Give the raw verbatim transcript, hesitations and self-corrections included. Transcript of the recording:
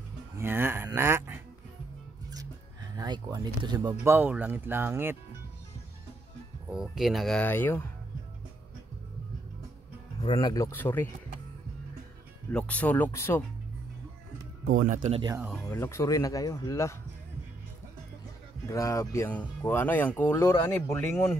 Nya ana. Ana ay kuan dito sa babaw, langit-langit. Okay na kayo. Mura nag luxury. Lokso lokso. Oh, na to na diha. Oh, luxury na kayo. La. Grabe ang kuan ano, yung color ani bulingon.